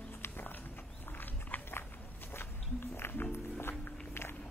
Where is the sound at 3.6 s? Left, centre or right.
Left.